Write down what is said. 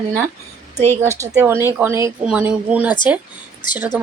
না। তো এই গাছটাতে অনেক অনেক মানে গুণ আছে, সেটা তো।